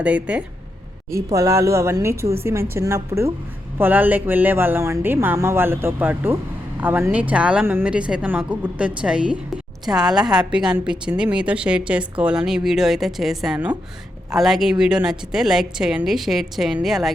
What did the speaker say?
అదైతే ఈ పొలాలు అవన్నీ చూసి మేము చిన్నప్పుడు పొలాల్లోకి వెళ్ళే వాళ్ళం అండి మా అమ్మ వాళ్ళతో పాటు. అవన్నీ చాలా మెమరీస్ అయితే మాకు గుర్తొచ్చాయి. చాలా హ్యాపీగా అనిపించింది. మీతో షేర్ చేసుకోవాలని ఈ వీడియో అయితే చేశాను. అలాగే ఈ వీడియో నచ్చితే లైక్ చేయండి, షేర్ చేయండి. అలాగే.